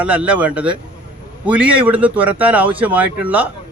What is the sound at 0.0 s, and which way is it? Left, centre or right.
A man's voice, centre.